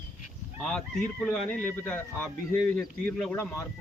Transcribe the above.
ఆ తీర్పులు కానీ లేకపోతే ఆ బిహేవ్ చేసే తీరులో కూడా మార్పు.